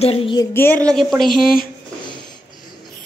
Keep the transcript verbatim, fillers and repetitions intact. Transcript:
इधर ये गेयर लगे पड़े हैं।